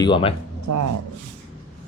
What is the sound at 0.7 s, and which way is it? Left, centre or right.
Speech, right.